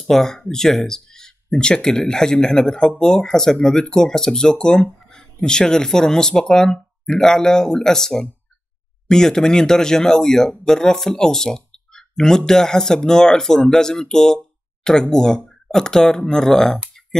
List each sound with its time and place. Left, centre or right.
0.0 s speech: centre